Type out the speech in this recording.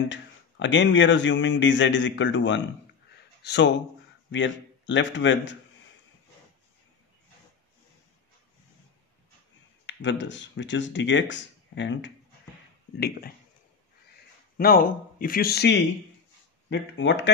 Again we are assuming dz is equal to 1. So we are left with this, which is dx and dy. Now if you see that what